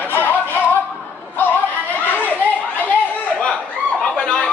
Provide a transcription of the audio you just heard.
ว่าเอาไปหน่อย